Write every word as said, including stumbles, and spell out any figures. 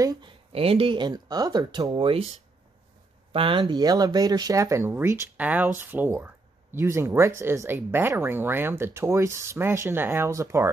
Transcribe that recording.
Andy and other toys find the elevator shaft and reach Al's floor. Using Rex as a battering ram, the toys smash into Al's apartment.